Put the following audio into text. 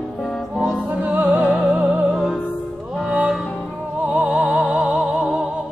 Che cosa ne sarrà?